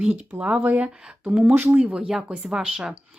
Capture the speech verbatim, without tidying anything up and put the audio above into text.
Мідь плаває, тому, можливо, якось ваша